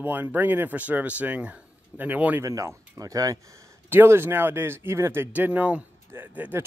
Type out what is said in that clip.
One, bring it in for servicing, and they won't even know, okay? Dealers nowadays, even if they did know, they're